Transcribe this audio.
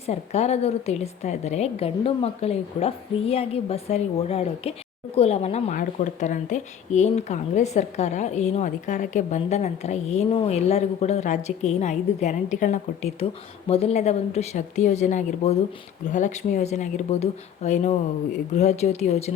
ಸರ್ಕಾರದವರು ತಿಳಿಸ್ತಾ ಇದ್ದಾರೆ, ಗಂಡು ಮಕ್ಕಳಿಗೂ ಕೂಡ ಫ್ರೀಯಾಗಿ ಬಸ್ಸಲ್ಲಿ ಓಡಾಡೋಕ್ಕೆ ಅನುಕೂಲವನ್ನು ಮಾಡಿಕೊಡ್ತಾರಂತೆ. ಏನು ಕಾಂಗ್ರೆಸ್ ಸರ್ಕಾರ ಏನು ಅಧಿಕಾರಕ್ಕೆ ಬಂದ ನಂತರ ಏನು ಎಲ್ಲರಿಗೂ ಕೂಡ ರಾಜ್ಯಕ್ಕೆ ಏನು 5 ಗ್ಯಾರಂಟಿಗಳನ್ನ ಕೊಟ್ಟಿತ್ತು. ಮೊದಲನೇದು ಬಂದ್ಬಿಟ್ಟು ಶಕ್ತಿ ಯೋಜನೆ ಆಗಿರ್ಬೋದು, ಗೃಹಲಕ್ಷ್ಮಿ ಯೋಜನೆ ಆಗಿರ್ಬೋದು, ಏನು ಗೃಹಜ್ಯೋತಿ ಯೋಜನೆ.